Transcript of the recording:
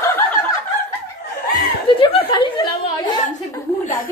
Jadi mata hi la mo.